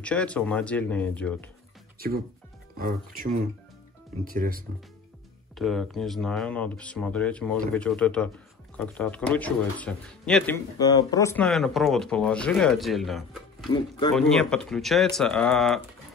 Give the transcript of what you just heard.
Получается, он отдельно идет. Типа, а к чему? Интересно. Так, не знаю, надо посмотреть. Может быть, вот это как-то откручивается. Нет, им просто, наверное, провод положили отдельно. Ну, как он не подключается, а.